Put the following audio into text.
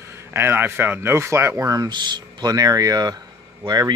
And I found no flatworms, planaria, whatever